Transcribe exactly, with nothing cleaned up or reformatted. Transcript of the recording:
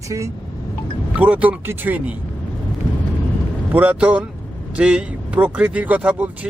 পুরাতন কিছুই নেই। পুরাতন যেই প্রকৃতির কথা বলছি।